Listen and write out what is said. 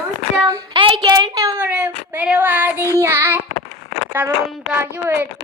Hey görünüyorum. Merhaba dünya. Kanalımı takip et.